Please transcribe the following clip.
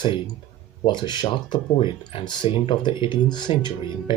Sen was a Shakta poet and saint of the 18th century in Bengal.